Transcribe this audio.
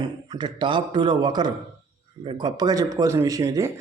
అంటే టాప్ 2లో ఒకరు. గొప్పగా చెప్పుకోవాల్సిన విషయం ఇది.